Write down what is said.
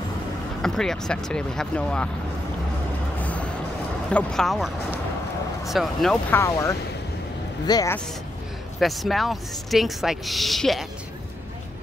I'm pretty upset today. We have no power. So no power. The smell stinks like shit.